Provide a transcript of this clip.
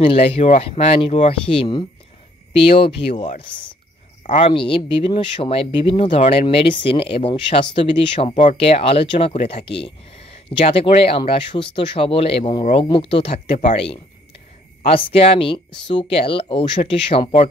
বিসমিল্লাহির রহমানির রহিম। প্রিয় ভিউয়ার্স, আমি বিভিন্ন সময় বিভিন্ন ধরনের মেডিসিন এবং স্বাস্থ্যবিধি সম্পর্কে আলোচনা করে থাকি, যাতে করে আমরা সুস্থ, সবল এবং রোগমুক্ত থাকতে পারি। আজকে আমি সুক্যাল ঔষধটি সম্পর্কে।